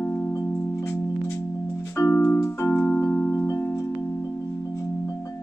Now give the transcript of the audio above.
(no speech)